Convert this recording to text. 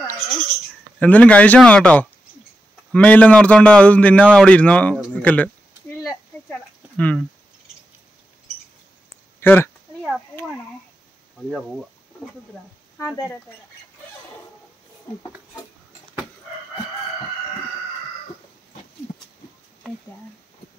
എന്തെങ്കിലും കഴിച്ചോണോ കേട്ടോ. അമ്മയില്ലെന്ന് ഓർത്തോണ്ട് അതൊന്നും തിന്നാതെ അവിടെ ഇരുന്നോ നിക്കല്ലേ. കേറ്. പോവാ. തരാം തരാം.